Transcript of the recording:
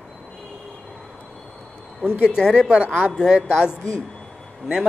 उनके चेहरे पर आप जो है ताज़गी, नेमत।